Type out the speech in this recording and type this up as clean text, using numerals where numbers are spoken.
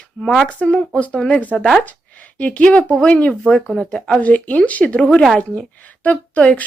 Максимум основних задач, які ви повинні виконати, а вже інші другорядні. Тобто, якщо